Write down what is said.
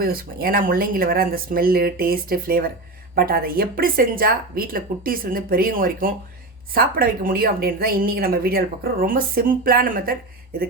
யோசிப்போம். ஏன்னா முள்ளங்கியில் வர அந்த smell, taste, flavour. But அதை எப்படி செஞ்சால் வீட்டில் குட்டீஸ்லேருந்து பெரியவங்க வரைக்கும் சாப்பிட வைக்க முடியும் அப்படின்றது தான் இன்றைக்கி நம்ம வீடியோவில் பார்க்குறோம். ரொம்ப சிம்பிளான மெத்தட் இது.